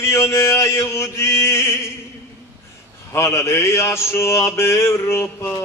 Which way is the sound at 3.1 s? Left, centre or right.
Left.